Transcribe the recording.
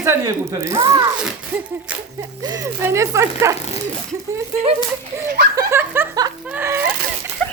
Sen niye kurtarıyorsun? Beni sokar.